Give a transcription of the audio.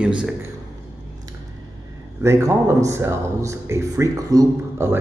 Music. They call themselves a Freqloop